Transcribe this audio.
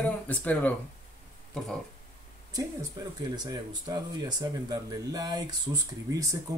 Espero, por favor. Sí, espero que les haya gustado. Ya saben, darle like, suscribirse,